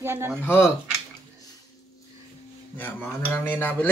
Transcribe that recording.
One hole. Ya, mao na lang ni nabili.